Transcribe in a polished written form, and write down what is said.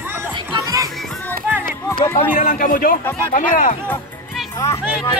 Jo, pamira lang kamo, Jo. Pamira lang.